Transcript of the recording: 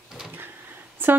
So